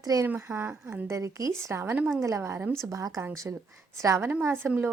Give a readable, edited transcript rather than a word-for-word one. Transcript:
నమః. అందరికీ శ్రావణ మంగళవారం శుభాకాంక్షలు. శ్రావణ మాసంలో.